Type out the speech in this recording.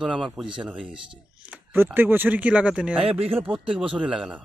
আমার পজিশন হয়ে এসছে। প্রত্যেক বছরই কি লাগাতেন? হ্যাঁ, এখানে প্রত্যেক বছরই লাগানো হয়।